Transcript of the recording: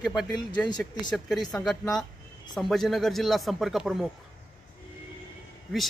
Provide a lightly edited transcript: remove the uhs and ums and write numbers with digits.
के पाटील, जैन शक्ती शेतकरी संघटना, संभाजीनगर जिल्हा संपर्क प्रमुख. विषय.